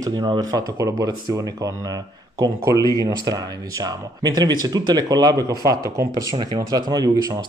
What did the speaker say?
Di non aver fatto collaborazioni con colleghi nostrani, diciamo. Mentre invece tutte le collab che ho fatto con persone che non trattano Yugi sono